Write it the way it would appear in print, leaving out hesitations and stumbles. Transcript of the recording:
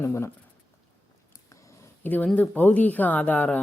நிறுவனம். இது வந்து பௌதீக ஆதார.